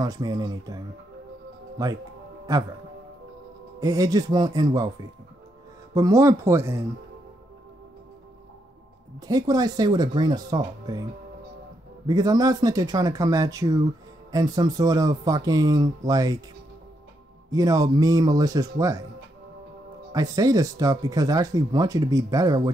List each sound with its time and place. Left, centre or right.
0.0 s speech: centre
3.8 s speech: centre
5.9 s speech: centre
9.2 s speech: centre
12.1 s speech: centre
17.5 s a man's voice: centre
20.1 s speech: centre